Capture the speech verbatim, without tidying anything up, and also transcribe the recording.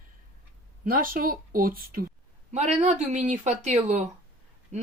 нашого оцту. Маринаду мені хватило.